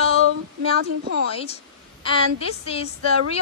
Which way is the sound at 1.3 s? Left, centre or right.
Centre.